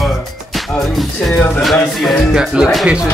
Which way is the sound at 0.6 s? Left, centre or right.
Centre.